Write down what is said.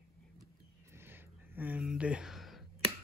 And.